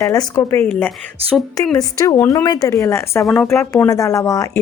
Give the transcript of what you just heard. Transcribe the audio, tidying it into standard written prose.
டெலஸ்கோப்பே இல்லை. சுற்றி மிஸ்ட்டு, ஒன்றுமே தெரியலை. 7 o'clock போனதாலவா?